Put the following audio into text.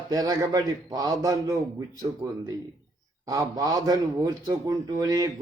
తిరగబడి పాదంలో గుచ్చుకుంది. ఆ బాధను ఓర్చుకుంటూనే.